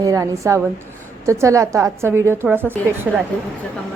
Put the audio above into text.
राणी सावंत. तर चला, आता आजचा व्हिडिओ थोडासा स्पेशल आहे.